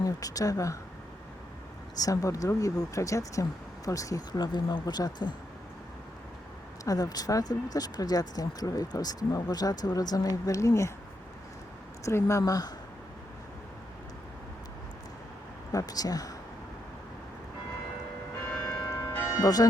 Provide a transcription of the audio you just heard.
Tczewa. Sambor II był pradziadkiem polskiej królowej Małgorzaty. Adolf IV był też pradziadkiem królowej Polski Małgorzaty, urodzonej w Berlinie, której mama, babcia Bożena.